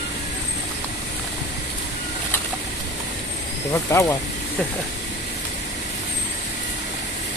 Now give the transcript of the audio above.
Te falta agua.